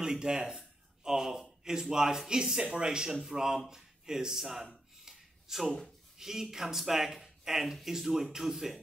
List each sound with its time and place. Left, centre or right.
0.0 s speech: centre
5.0 s a sound: centre
6.1 s speech: centre